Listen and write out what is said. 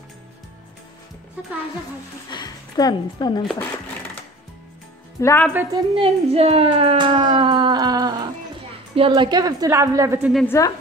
استنى استنى امسح. لعبة النينجا. يلا كيف بتلعب لعبة النينجا؟